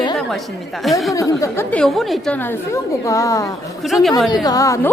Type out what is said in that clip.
힘들다고 하십니다. 왜 그래 힘들어? 근데 요번에 있잖아요. 수영구가 그러게 말이에요. 선관위가.